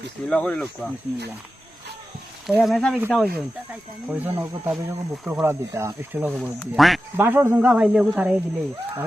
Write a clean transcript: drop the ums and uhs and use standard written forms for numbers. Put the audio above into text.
বিসমিল্লাহ করি লউক্কা। বিসমিল্লাহ। ওই মেসাবে কিতা কইছইন? কইছইন ওগু তাবিজ ওগু বুকটো করা দিতা, স্টিলর খবর দিয়া। বাঁশর চুঙ্গা পাইলে ওগু তারে দিলেই।